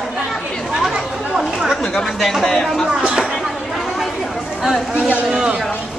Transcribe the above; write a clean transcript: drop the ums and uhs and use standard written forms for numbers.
มันเหมือนกับมันแดงแดงปะ เออเดียวเลย